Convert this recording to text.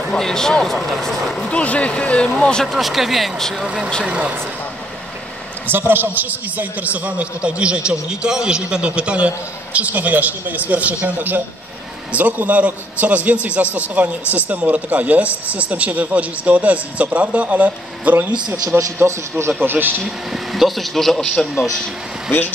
W mniejszych gospodarstwach. W dużych może troszkę większy, o większej mocy. Zapraszam wszystkich zainteresowanych tutaj bliżej ciągnika. Jeżeli będą pytania, wszystko wyjaśnimy. Jest pierwszy chętny. Także z roku na rok coraz więcej zastosowań systemu RTK jest. System się wywodzi z geodezji, co prawda, ale w rolnictwie przynosi dosyć duże korzyści, dosyć duże oszczędności. Bo jeżeli